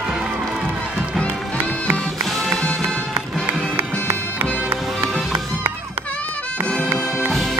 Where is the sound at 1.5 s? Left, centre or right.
Centre.